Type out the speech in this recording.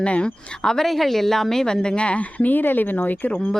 அவரைகள் எல்லாமே வந்துங்க நீரிழிவு நோய்க்கு ரொம்ப.